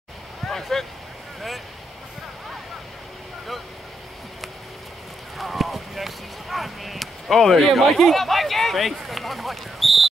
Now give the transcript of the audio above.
All right, set. Set. Go. Oh, he actually me. Oh, there you go. Mikey. Face.